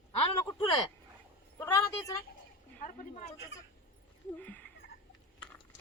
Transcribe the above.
आणू ना कुठं आहे? तुला रानात यायचं नाही? हरपती म्हणायचं.